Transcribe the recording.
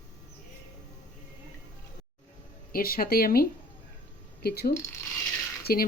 এর সাথেই আমি কিছু চিনি।